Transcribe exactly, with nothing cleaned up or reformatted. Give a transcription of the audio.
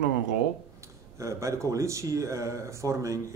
Nog een rol? Uh, bij de coalitievorming.